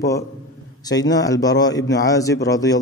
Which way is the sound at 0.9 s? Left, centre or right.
Centre.